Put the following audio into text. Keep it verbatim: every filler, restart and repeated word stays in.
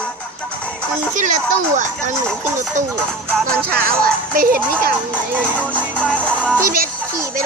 มันขึ้นรถตู้อ่ะตอนหนูขึ้นรถตู้อะตอนเช้าอ่ะ ไปเห็นที่กลางเลย ที่เบสขี่ไป.